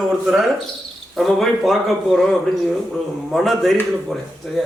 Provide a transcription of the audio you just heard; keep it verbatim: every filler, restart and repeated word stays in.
ஒருத்தரை நம்ம போய் பார்க்க போகிறோம் அப்படின்னு ஒரு மன தைரியத்தில் போகிறேன், சரியா?